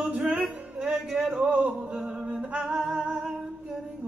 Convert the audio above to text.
Children, they get older and I'm getting